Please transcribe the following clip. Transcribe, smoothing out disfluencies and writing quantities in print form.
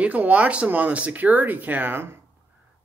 You can watch them on the security cam.